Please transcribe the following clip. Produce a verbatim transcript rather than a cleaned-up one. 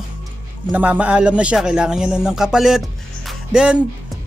Namamaalam na siya, kailangan niya na ng kapalit. Then,